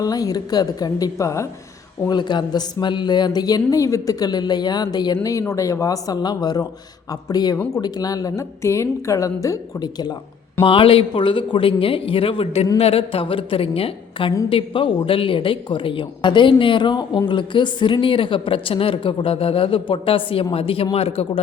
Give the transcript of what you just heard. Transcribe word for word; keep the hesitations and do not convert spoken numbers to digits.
இருக்காது கண்டிப்பாக. உங்களுக்கு அந்த ஸ்மெல்லு, அந்த எண்ணெய் வித்துக்கள் இல்லையா, அந்த எண்ணெயினுடைய வாசம்லாம் வரும். அப்படியேவும் குடிக்கலாம், இல்லைன்னா தேன் கலந்து குடிக்கலாம். மாலை பொழுது குடிங்க. இரவு டின்னரை தவிர்த்துறீங்க. கண்டிப்பாக உடல் எடை குறையும். அதே நேரம் உங்களுக்கு சிறுநீரக பிரச்சனை இருக்கக்கூடாது. அதாவது பொட்டாசியம் அதிகமாக இருக்கக்கூடாது.